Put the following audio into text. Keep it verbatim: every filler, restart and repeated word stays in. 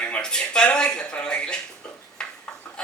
ಮಾಡ್ತೀನಿ. ಪರವಾಗಿಲ್ಲ, ಪರವಾಗಿಲ್ಲ.